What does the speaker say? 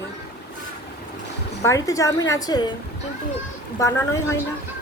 বাড়িতে চাউমিন আছে, কিন্তু বানানোই হয় না।